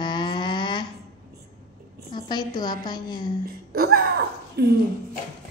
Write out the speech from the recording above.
Apa itu apanya?